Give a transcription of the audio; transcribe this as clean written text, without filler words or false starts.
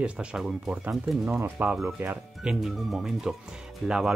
Esto es algo importante, no nos va a bloquear en ningún momento la